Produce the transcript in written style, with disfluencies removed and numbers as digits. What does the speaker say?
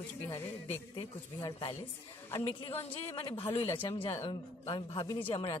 কুচবিহারে দেখতে, কুচবিহার প্যালেস। আর মেখলিগঞ্জে মানে ভালোই লাগছে। আমি ভাবিনি যে আমার।